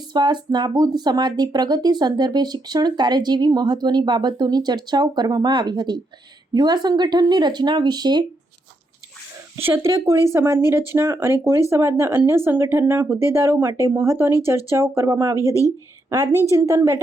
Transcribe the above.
વિશ્વાસ નાબૂદ, સમાજની પ્રગતિ સંદર્ભે શિક્ષણ કાર્ય જેવી મહત્વની બાબતોની ચર્ચાઓ કરવામાં આવી હતી. યુવા સંગઠનની રચના વિશે, ક્ષત્રિય કોળી સમાજની રચના અને કોળી સમાજના અન્ય સંગઠનના હોદ્દેદારો માટે મહત્વની ચર્ચાઓ કરવામાં આવી હતી. આજની ચિંતન બેઠક.